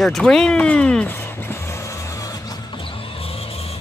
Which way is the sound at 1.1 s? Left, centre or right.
Left.